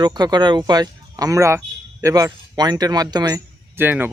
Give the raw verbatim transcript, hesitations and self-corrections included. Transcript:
রক্ষা করার উপায় আমরা এবার পয়েন্টের মাধ্যমে জেনে নেব।